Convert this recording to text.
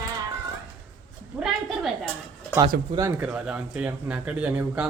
પુરાણ કરવા જવાનું. પાછું પુરાણ કરવા જવાનું છે એમ. ના કડિયાને એવું કામ.